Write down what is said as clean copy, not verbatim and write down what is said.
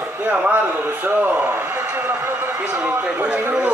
Qué amargo que son.